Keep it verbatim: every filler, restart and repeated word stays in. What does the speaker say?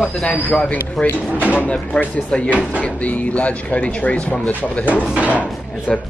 Got the name Driving Creek from the process they use to get the large kauri trees from the top of the hills. And so.